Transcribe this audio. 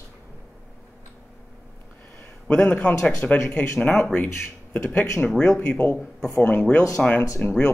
Within the context of education and outreach, the depiction of real people performing real science in real